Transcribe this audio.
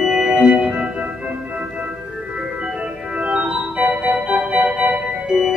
(no speech)